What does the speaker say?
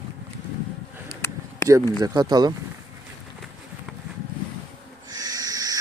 Cebimize katalım.